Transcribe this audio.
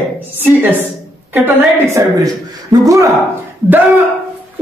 CS، catalytic side ویل شو. نو ګوره دا.